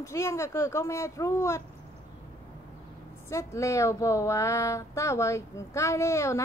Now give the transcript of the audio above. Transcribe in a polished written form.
เสี่ยงก็คือเขาไม่ให้ตรวจ เสร็จแล้วบอกว่าถ้าว่าใกล้แล้วนะ